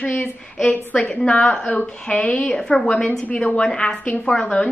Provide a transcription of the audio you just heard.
It's like not okay for women to be the one asking for a loan.